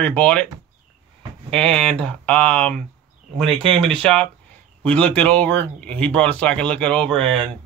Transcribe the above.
Bought it, and when it came in the shop, we looked it over. He brought it so I can look it over, and